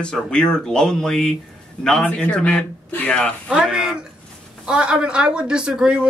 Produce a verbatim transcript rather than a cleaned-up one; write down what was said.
Or weird, lonely, non-intimate. Yeah. yeah. I mean, I, I mean, I would disagree with.